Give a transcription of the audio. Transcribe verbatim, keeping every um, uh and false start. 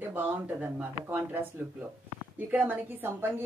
బాగుంటది అనమాట contrast look లో. ఇక్కడ మనకి సంపంగి.